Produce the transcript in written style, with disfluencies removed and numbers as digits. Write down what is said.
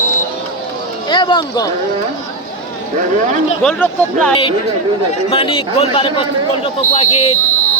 এবং গোলরক্ষক রাইট মানিক গোলবারে প্রস্তুত, গোলরক্ষক ওয়াহিদ।